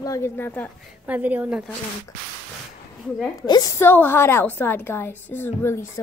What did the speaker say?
Vlog is not that, my video is not that long. Exactly. It's so hot outside, guys. This is really so.